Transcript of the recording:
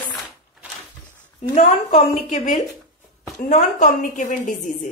Non-communicable diseases.